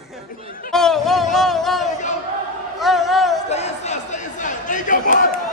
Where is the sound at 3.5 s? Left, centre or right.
Left.